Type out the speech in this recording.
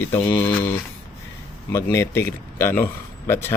Itong magnetic clutch.